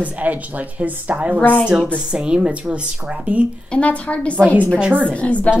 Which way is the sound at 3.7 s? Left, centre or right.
Left.